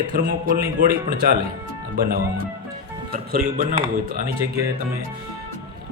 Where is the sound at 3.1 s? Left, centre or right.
Right.